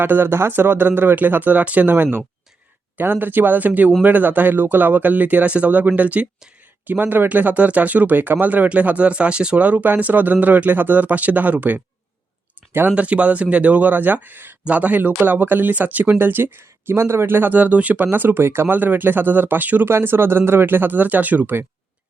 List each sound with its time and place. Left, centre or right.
0.0 s speech: right
12.9 s speech: right
18.8 s speech: right
19.9 s speech: right